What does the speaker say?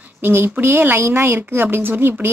நீங்கள் இப்படியே லைனாக இருக்குது அப்படின்னு சொல்லி இப்படியே.